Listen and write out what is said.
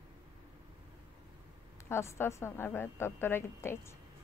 Hastasın, evet. Doktora gittik.